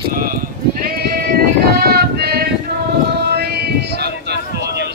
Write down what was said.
Prega per noi. Sant'Antonio.